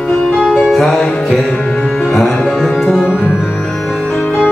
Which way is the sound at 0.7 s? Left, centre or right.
Centre.